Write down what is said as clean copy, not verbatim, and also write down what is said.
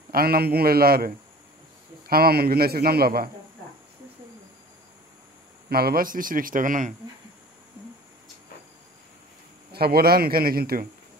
आं नाम बुंलायला आरो हामा मोनगोन ना इसोर नाम लाबा। मालाबा सिरि सिरि खिथागोन आङो। साब'आ दा होनखायनो खिन्थु।